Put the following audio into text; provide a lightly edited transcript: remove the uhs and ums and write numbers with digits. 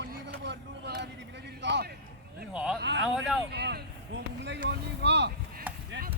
ยิงระเบิดลูกระเบิดดีๆไปเลยยิงต่อ ยิงหอเอาเจ้า ดูมึงเลยโยนยิงก็